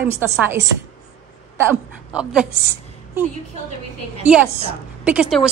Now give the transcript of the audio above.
Times the size of this. So you killed everything and then Yes, some. because there was